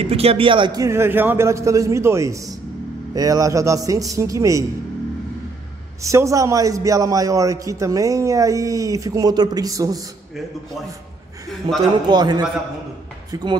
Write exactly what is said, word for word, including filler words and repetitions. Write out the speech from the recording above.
Porque a biela aqui já, já é uma biela Titan dois mil e dois. Ela já dá cento e cinco e meio. Se eu usar mais biela maior aqui também, aí fica o motor preguiçoso. É, do corre. O motor não corre, né? Vagabundo. Fica o motor.